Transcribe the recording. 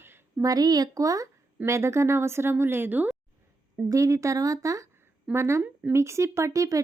మరీ ఎక్కువ మెదగనవసరము లేదు. దీని తర్వాత మనం మిక్సీ పట్టి.